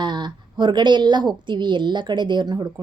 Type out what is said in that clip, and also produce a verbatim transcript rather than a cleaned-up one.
ಹೊರಗಡೆ ಎಲ್ಲ ಹೋಗ್ತೀವಿ, ಎಲ್ಲ ಕಡೆ ದೇವ್ರನ್ನ ಹುಡ್ಕೊಂಡು.